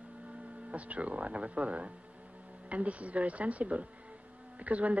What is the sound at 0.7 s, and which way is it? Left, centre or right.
Speech, right.